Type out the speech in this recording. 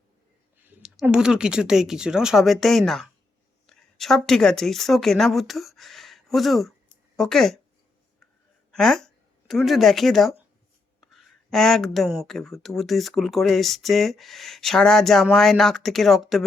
ভুতুর কিছুতেই কিছু না, সবেতেই না, সব ঠিক আছে, it's okay না ভুতু? ভুতু ওকে? হ্যাঁ, তুমি একটু দেখিয়ে দাও। একদম ওকে ভুতু। ভুতু স্কুল করে এসছে, সারা জামায় নাক থেকে রক্ত।